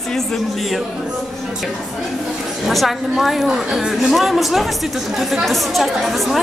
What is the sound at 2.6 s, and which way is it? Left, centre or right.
Speech, centre.